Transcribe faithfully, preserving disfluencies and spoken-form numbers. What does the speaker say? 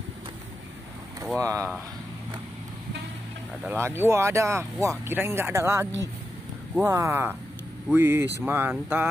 Wah, ada lagi. Wah, ada. Wah, kirain nggak ada lagi. Wah, wih, mantap.